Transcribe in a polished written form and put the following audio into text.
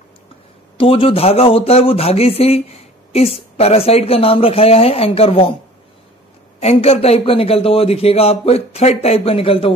तो जो धागा होता है वो धागे से ही इस पैरासाइट का नाम रखाया है anchor worm. Anchor type का निकलता हुआ दिखेगा आपको, एक थ्रेड टाइप का निकलता हुआ।